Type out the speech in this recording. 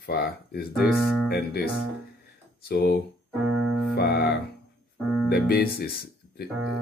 Fa is this and this. So fa, the bass is.